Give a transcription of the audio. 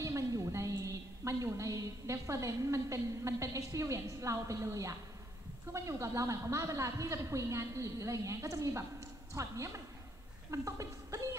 มันอยู่ใน reference มันเป็น experience เราไปเลยอะ คือมันอยู่กับเราหมายความว่าเวลาพี่จะไปคุยงานอื่นหรืออะไรอย่างเงี้ยก็จะมีแบบช็อตเนี้ย มันต้องเป็นก็นี่ไง